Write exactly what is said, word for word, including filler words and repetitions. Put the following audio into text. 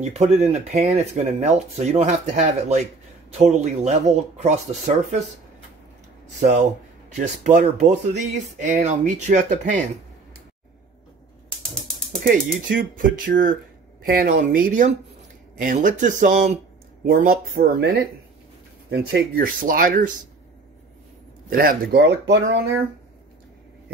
You put it in the pan, it's gonna melt, so you don't have to have it like totally level across the surface. So just butter both of these and I'll meet you at the pan. Okay, YouTube, put your pan on medium and let this um warm up for a minute. Then take your sliders that have the garlic butter on there.